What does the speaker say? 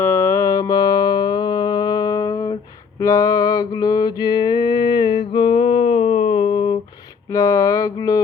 আমার লাগলো যে গো, লাগলো।